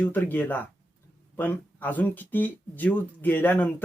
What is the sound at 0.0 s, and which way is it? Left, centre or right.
Speech, left.